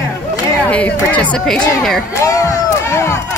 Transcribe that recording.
Hey, participation here.